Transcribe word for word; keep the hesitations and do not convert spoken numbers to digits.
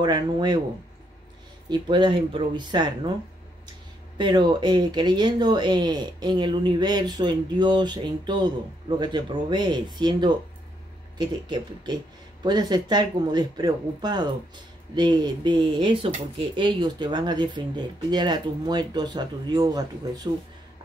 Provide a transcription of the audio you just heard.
Nuevo y puedas improvisar, ¿no? Pero eh, creyendo eh, en el universo, en Dios, en todo lo que te provee, siendo que, te, que, que puedas estar como despreocupado de, de eso, porque ellos te van a defender. Pídele a tus muertos, a tu Dios, a tu Jesús.